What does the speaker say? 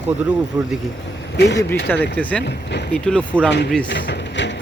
কতটুকু উপরের দিকে। এই যে ব্রিজটা দেখতেছেন, এটা হলো পুরান ব্রিজ।